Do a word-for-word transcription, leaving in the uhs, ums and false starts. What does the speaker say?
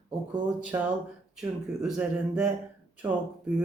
Oku, çal. Çünkü üzerinde çok büyük.